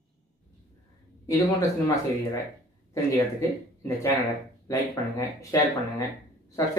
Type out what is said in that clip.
இது போன்ற சினிமா செய்திகளை தெரிஞ்சுக்கிறதுக்கு இந்த சேனலை லைக் பண்ணுங்கள், ஷேர் பண்ணுங்கள், சப்ஸ்கிரைப்.